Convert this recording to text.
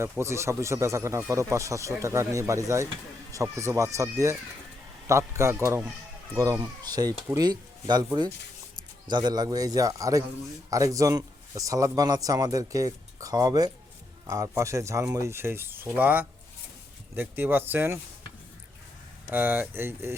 2500-2600 বেচা কেনা করো, 500-700 টাকা নিয়ে বাড়ি যায়। সব কিছু বাচ্চা দিয়ে টাটকা গরম গরম সেই পুরি, ডালপুরি যাদের লাগবে। এই যে আরেকজন সালাদ বানাচ্ছে, আমাদেরকে খাওয়াবে। আর পাশে ঝালমুড়ি, সেই ছোলা দেখতেই পাচ্ছেন। এই।